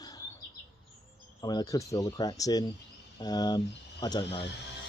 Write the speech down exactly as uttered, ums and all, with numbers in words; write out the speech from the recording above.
I mean, I could fill the cracks in. Um, I don't know.